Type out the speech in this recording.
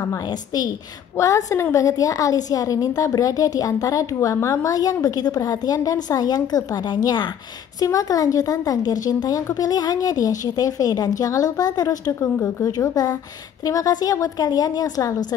Mama Esti. Wah, seneng banget ya Alicia Rininta berada di antara dua mama yang begitu perhatian dan sayang kepadanya. Simak kelanjutan Takdir Cinta yang Kupilih hanya di SCTV dan jangan lupa terus dukung Gogo Coba. Terima kasih ya buat kalian yang selalu